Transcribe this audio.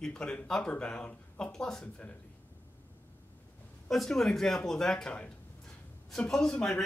You'd put an upper bound of plus infinity. Let's do an example of that kind. Suppose that my